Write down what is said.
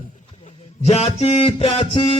ज्याची त्याची.